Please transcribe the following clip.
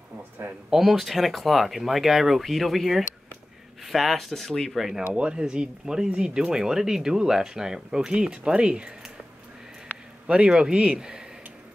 Almost 10. Almost 10 o'clock, and my guy Rohit over here, fast asleep right now. What is he doing? What did he do last night? Rohit, buddy. Buddy Rohit.